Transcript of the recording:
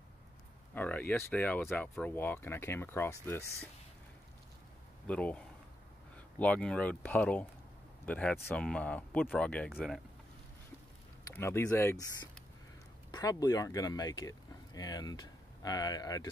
All right, yesterday I was out for a walk and I came across this little logging road puddle that had some wood frog eggs in it. Now these eggs probably aren't going to make it, and I